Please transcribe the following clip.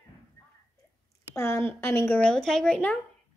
I'm in Gorilla Tag right now.